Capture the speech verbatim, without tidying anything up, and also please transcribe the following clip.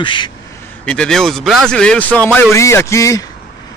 Entendeu? Os brasileiros são a maioria aqui.